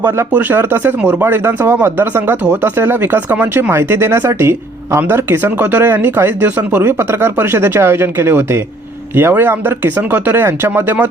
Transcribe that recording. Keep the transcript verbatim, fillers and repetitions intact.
बदलापूर शहर तसेच मुरबाड विधानसभा मतदारसंघात होत असलेल्या विकास कामांची माहिती देण्यासाठी आमदार किसन कथोरे यांनी काहीच दिवसांपूर्वी पत्रकार परिषदेचे आयोजन केले होते. यावेळी आमदार किसन कथोरे यांच्या माध्यमातून.